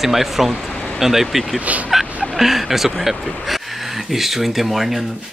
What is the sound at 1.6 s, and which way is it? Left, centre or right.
Fowl, right.